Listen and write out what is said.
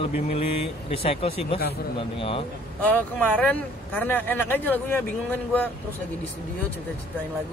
Lebih milih recycle sih, Bos, dibanding Kemarin karena enak aja lagunya, bingung kan gue, terus lagi di studio cerita-ceritain lagu.